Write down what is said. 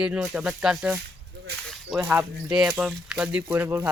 નો ચમત્કાર છે. કોઈ હાફ રે પણ કદી કોઈને પણ.